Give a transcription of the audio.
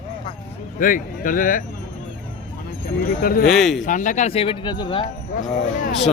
ఏయ్, ఇక్కడ చూడే. ఏయ్. సండకాడ సేపెట్టి చూడరా. వస్తున్నా.